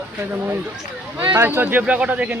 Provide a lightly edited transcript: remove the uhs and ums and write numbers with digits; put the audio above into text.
হ্যাঁ, চল জেব্রা কটা দেখে।